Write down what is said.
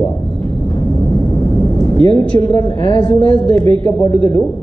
Young children, as soon as they wake up, what do they do?